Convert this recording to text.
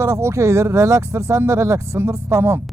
Taraf okeydir, relaxtır, sen de relaxsındır, tamam.